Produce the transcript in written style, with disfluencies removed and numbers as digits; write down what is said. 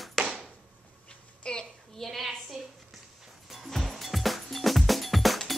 You nasty.